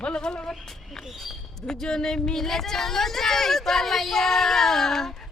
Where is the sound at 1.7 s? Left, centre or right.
Centre.